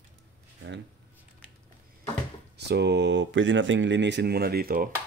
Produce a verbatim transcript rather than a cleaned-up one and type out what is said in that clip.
Yan. So, pwede nating linisin muna dito.